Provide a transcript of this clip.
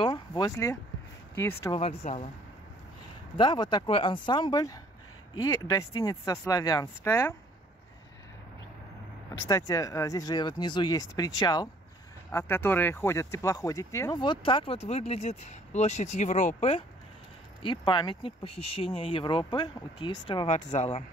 Возле Киевского вокзала. Да, вот такой ансамбль и гостиница «Славянская». Кстати, здесь же вот внизу есть причал, от которой ходят теплоходики. Ну вот так вот выглядит площадь Европы и памятник похищения Европы у Киевского вокзала.